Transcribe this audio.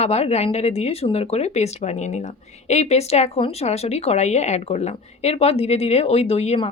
আবার গ্রাইন্ডারে দিয়ে সুন্দর করে পেস্ট বানিয়ে নিলাম। এই পেস্টটা এখন সরাসরি কড়াইয়ে অ্যাড করলাম। এরপর ধীরে ধীরে ওই দইয়ে।